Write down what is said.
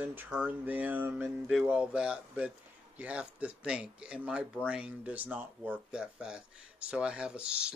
And turn them and do all that, but you have to think, and my brain does not work that fast. So I have a